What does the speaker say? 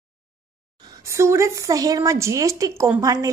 સુરત શહેરમાં જીએસટી કૌભાંડને